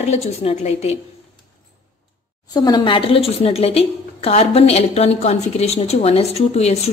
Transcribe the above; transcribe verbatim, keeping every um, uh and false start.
లో చూసినట్లయితే సో మనం మ్యాటర్లో చూసినట్లయితే carbon electronic configuration వచ్చి one s two two s two.